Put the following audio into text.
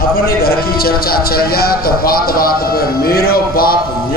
अपने घर की चर्चा चल जाए तो बात बात पे मेरो बाप।